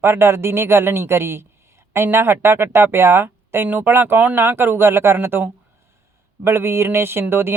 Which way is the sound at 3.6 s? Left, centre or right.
Right.